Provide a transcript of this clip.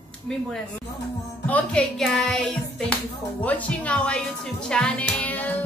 Mimi mbona? Okay guys, thank you for watching our YouTube channel.